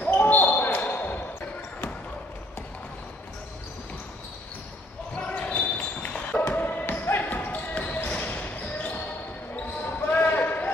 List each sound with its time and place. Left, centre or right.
0.1 s basketball bounce: left
5.1 s basketball bounce: centre